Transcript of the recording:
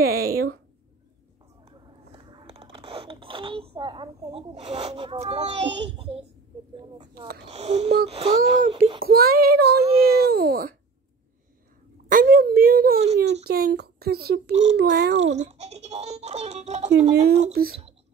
Day. It says I'm trying to join Roblox, but it says the game is not. Oh my god, be quiet on you! I will mute on you again because you're being loud. You noobs.